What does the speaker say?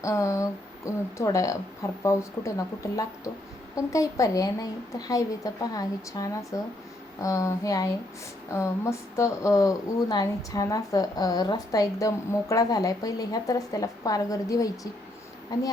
थोडा फार पाऊस कुठं ना कुठं लागतो, पण काही पर्याय नाही. तर हायवेचा पहा, हे छान असं हे आहे, मस्त ऊन आणि छान असं रस्ता एकदम मोकळा झाला आहे. पहिले ह्याच रस्त्याला फार गर्दी व्हायची आणि.